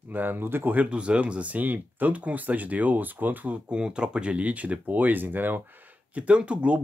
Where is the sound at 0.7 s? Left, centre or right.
Right.